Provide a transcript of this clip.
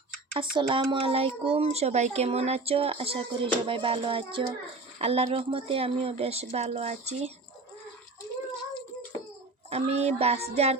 আসসালামু আলাইকুম, সবাই কেমন আছো? আশা করি সবাই ভালো আছো। আল্লাহর রহমতে আমিও বেশ ভালো আছি। আমি বাঁশঝাড়।